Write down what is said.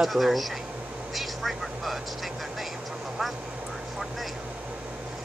To their shape, these fragrant buds take their name from the Latin word for nail.